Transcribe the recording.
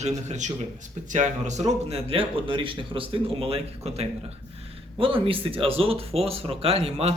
Поживних речовин, спеціально розроблене для однорічних рослин у маленьких контейнерах. Воно містить азот, фосфор, калій, магній.